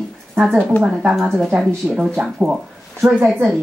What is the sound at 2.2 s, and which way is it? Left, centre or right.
Speech, centre.